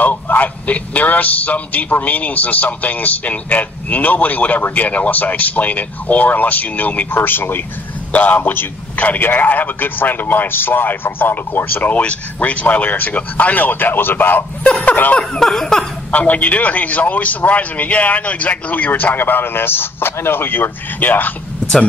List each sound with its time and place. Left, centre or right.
0.0 s a man's voice: left
7.2 s a man's voice: left
8.1 s a man's voice: left
8.9 s a man's voice: left
9.2 s a man's voice: left
12.0 s a man's voice: left
14.7 s laughter: left
15.1 s a sound: centre
16.1 s a man's voice: left